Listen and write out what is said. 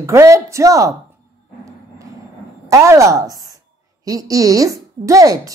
Great job. Alas, he is dead.